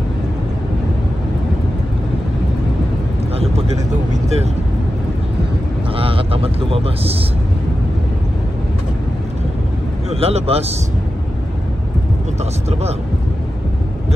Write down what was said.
Lalo pag ganito, winter. Nakakatamad lumabas. Yun, lalabas. Punta ka sa trabaho.